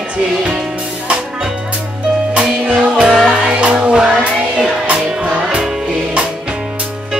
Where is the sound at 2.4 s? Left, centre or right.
Right.